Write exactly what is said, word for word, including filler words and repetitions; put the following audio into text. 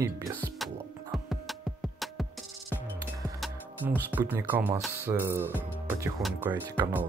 И бесплатно. Ну, спутник Амос, потихоньку эти каналы.